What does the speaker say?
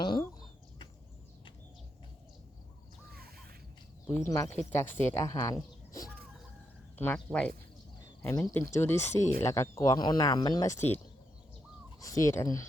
ปุ๋ยหมักเฮ็ดจากเศษอาหาร หมักไว้ ให้มันเป็นจุลินทรีย์แล้วก็กรองเอาน้ำมันมาฉีด ฉีดอัน